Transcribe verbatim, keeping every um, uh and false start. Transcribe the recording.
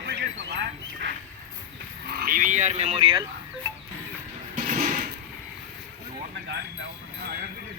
D V R memorial.